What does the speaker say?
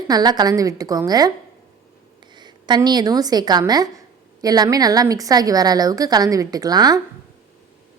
நல்லா கலந்து விட்டுக்கோங்க. தண்ணி எதுவும் சேர்க்காம எல்லாமே நல்லா மிக்ஸ் ஆகி வர அளவுக்கு கலந்து விட்டுக்கலாம்.